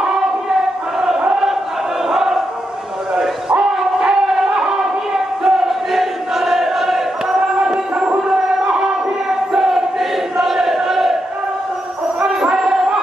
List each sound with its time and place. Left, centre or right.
2.0 s crowd: centre
4.0 s a sound: centre
7.6 s a sound: centre
8.3 s music: centre
9.5 s battle cry: centre
12.3 s music: centre